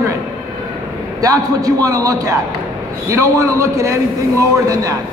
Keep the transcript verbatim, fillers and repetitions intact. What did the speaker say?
That's what you want to look at. You don't want to look at anything lower than that.